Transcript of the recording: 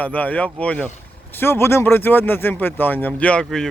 Да, я поняв. Все, будемо працювати над цим питанням. Дякую.